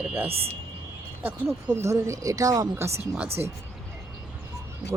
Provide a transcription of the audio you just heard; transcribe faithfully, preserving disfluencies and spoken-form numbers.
গাছ এখনও ফুল ধরেনি, এটাও আম গাছের মাঝে।